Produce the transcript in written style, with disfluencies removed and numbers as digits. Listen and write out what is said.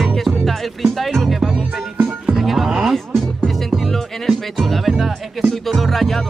El que suelta el freestyle o el que va a competición. El que lo hace bien es sentirlo en el pecho. La verdad es que estoy todo rayado.